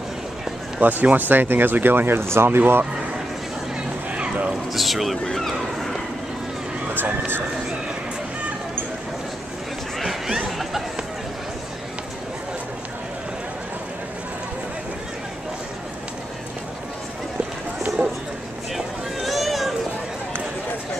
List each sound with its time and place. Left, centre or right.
0.7 s speech: right
4.1 s a sound: right
4.7 s speech: centre
6.9 s speech: right
9.9 s chatter: centre
18.8 s run: centre